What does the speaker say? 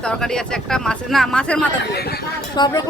তরকারি আছে একটা মাছের, না মাছের মাথা দিয়ে সব রকম।